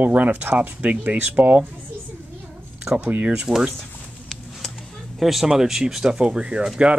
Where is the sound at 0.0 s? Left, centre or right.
Right.